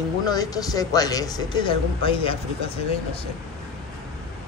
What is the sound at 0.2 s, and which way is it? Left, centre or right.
Speech, centre.